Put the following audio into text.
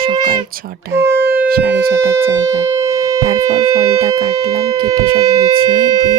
সকাল 6টায়, 6:30টার জায়গায়। তারপর ফলটা কাটলাম, কেটে সব গুছিয়ে দিয়ে।